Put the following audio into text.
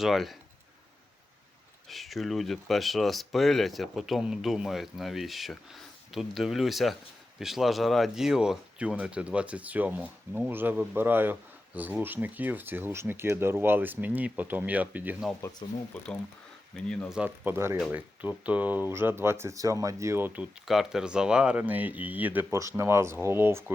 Жаль, що люди перший раз пилять, а потім думають, навіщо. Тут дивлюся, пішла жара Діо тюнити 27-му. Ну, вже вибираю з глушників. Ці глушники дарувались мені, потім я підігнав пацану, потім мені назад подарили. Тут вже 27 Діо, тут картер заварений і їде поршнева з головкою.